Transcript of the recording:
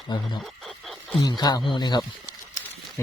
ไปพี่น้อง ยิงคาฮูเลยครับ